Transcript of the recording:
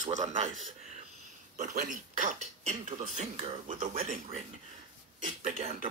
With a knife. But when he cut into the finger with the wedding ring, it began to